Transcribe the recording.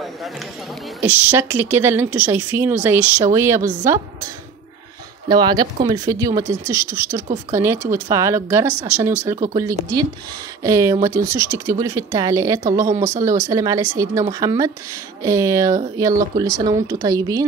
الشكل كده اللي انتوا شايفينه زي الشوية بالظبط. لو عجبكم الفيديو ما تنسوش تشتركوا في قناتي وتفعلوا الجرس عشان يوصلكم كل جديد، وما تنسوش تكتبوا لي في التعليقات اللهم صل وسلم على سيدنا محمد. يلا كل سنة وأنتم طيبين.